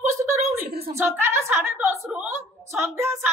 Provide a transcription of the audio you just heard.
ଉପସ୍ଥିତ ରହୁନି। ସକାଳ 10:30ରୁ ସନ୍ଧ୍ୟା।